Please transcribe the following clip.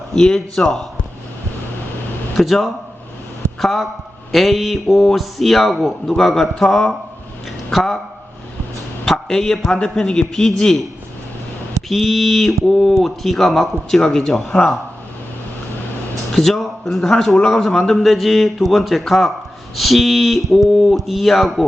얘죠. 그죠? 각 AOC하고 누가 같아? 각 A의 반대편이 게 B지. BOD가 막꼭지각이죠. 하나. 그죠? 그런데 하나씩 올라가면서 만들면 되지. 두 번째 각 COE하고.